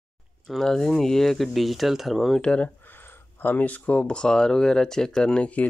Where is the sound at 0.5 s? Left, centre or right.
Centre.